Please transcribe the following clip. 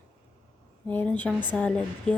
Mayroon siyang salad.